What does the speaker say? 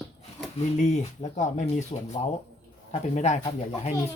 ลีๆแล้วก็ไม่มีส่วนเว้า ถ้าเป็นไม่ได้ครับอย่าให้มี